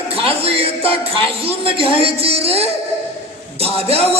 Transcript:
खाज येता खाजून घ्यायचे रे धाब्यावर.